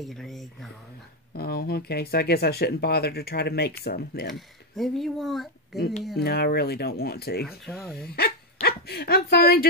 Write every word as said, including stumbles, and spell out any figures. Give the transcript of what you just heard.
Regular eggnog. Oh, okay. So I guess I shouldn't bother to try to make some then. If you want, go ahead. No, I really don't want to. I'll try. I'm fine.